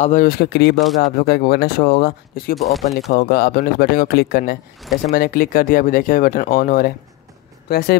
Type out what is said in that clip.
अब उसके करीब होगा आप लोग का एक बटन शो होगा जिसके ऊपर ओपन लिखा होगा। आप लोगों ने इस बटन को क्लिक करना है। जैसे मैंने क्लिक कर दिया, अभी देखिए बटन ऑन हो रहा है। तो ऐसे।